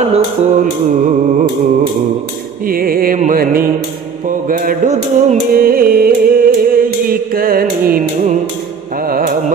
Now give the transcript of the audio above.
Pole ఏమని పొగడుదుమే ఇక నేను.